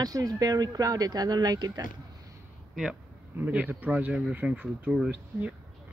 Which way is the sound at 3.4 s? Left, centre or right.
Right.